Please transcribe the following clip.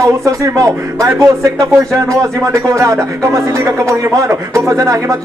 Os seus irmãos, mas você que tá forjando as rimas decoradas. Calma, se liga que eu vou rimando, vou fazendo a rima.